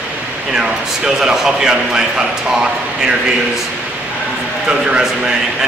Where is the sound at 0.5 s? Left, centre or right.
Centre.